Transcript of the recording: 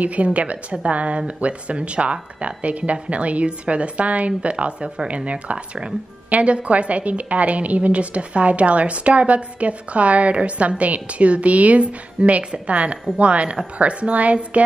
You can give it to them with some chalk that they can definitely use for the sign, but also for in their classroom. And of course, I think adding even just a $5 Starbucks gift card or something to these makes it then, one, a personalized gift.